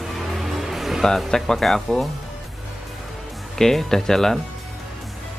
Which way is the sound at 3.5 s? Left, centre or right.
Centre.